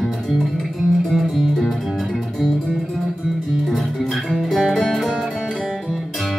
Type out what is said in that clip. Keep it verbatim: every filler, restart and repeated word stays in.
(no speech)